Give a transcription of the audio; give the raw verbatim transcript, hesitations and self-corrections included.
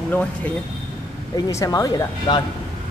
Luôn anh chị, y như xe mới vậy đó. Rồi.